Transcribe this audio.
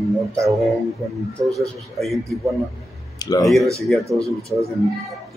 Octagón, con todos esos ahí en Tijuana. Claro. Ahí recibía a todos los luchadores.